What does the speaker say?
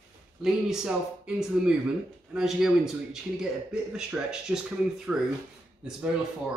Lean yourself into the movement, and as you go into it, you're just going to get a bit of a stretch just coming through this volar.